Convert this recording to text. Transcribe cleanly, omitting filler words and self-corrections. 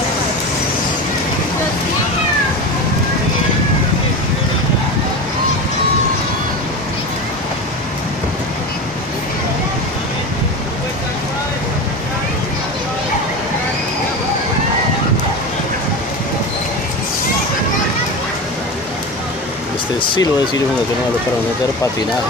Este sí lo voy a decir, Fundación Valor para no meter patinaje.